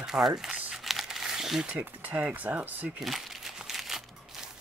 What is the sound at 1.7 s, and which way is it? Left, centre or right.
Speech, right.